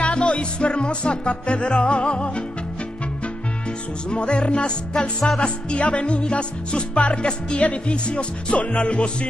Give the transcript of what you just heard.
Y su hermosa catedral. Sus modernas calzadas y avenidas, sus parques y edificios son algo sin